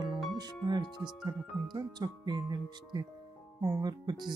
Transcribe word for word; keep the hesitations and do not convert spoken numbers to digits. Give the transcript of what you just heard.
Olmuş ve herkes tarafından çok beğenilmişti. Onlar bu dizi.